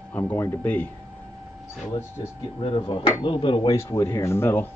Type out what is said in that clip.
I'm going to be. So let's just get rid of a little bit of waste wood here in the middle.